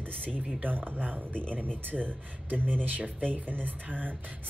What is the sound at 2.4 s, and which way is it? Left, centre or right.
Speech, right.